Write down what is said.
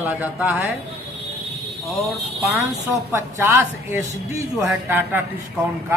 चला जाता है। और 550 SD जो है टाटा टिस्कॉन का,